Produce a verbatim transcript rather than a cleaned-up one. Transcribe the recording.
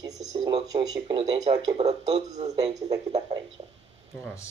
Dentista cismou que tinha um chip no dente, ela quebrou todos os dentes aqui da frente. Ó. Nossa.